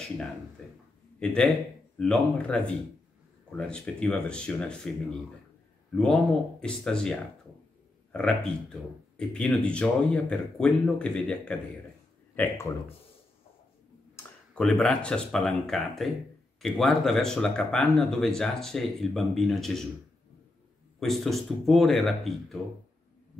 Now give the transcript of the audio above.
Affascinante ed è l'homme ravi, con la rispettiva versione al femminile, l'uomo estasiato, rapito e pieno di gioia per quello che vede accadere. Eccolo, con le braccia spalancate, che guarda verso la capanna dove giace il bambino Gesù. Questo stupore rapito.